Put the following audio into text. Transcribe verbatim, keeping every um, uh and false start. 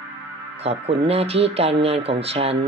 ขอบคุณหน้าที่การงานของฉัน